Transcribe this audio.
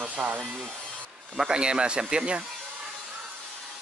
Các bác anh em xem tiếp nhé.